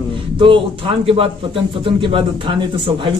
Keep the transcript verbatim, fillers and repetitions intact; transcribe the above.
तो उत्थान के बाद पतन, पतन के बाद उत्थान, ये तो स्वाभाविक।